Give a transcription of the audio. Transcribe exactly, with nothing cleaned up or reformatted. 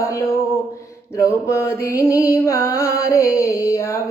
લો. દ્રૌપદીની વારે.